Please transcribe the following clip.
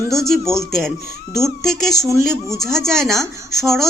নন্দজি বলতেন, দূর থেকে শুনলে বোঝা যায় না শরৎ।